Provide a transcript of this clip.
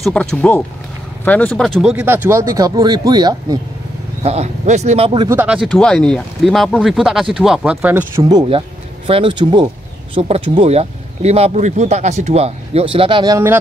Super Jumbo. Venus Super Jumbo kita jual 30.000 ya. Nih. Wes 50.000 tak kasih dua ini ya. 50.000 tak kasih dua buat Venus Jumbo ya. Venus Jumbo, Super Jumbo ya. 50.000 tak kasih dua. Yuk silakan yang minat.